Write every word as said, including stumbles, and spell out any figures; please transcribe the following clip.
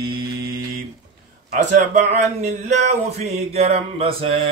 أسب عني الله في جرم.